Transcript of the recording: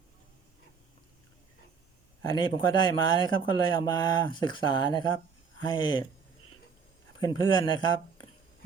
อันนี้ผมก็ได้มานะครับ ก็เลยเอามาศึกษานะครับ ให้ เพื่อนๆนะครับ